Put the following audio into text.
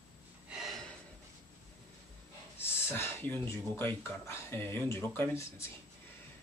さあ、45回から、46回目ですね、次。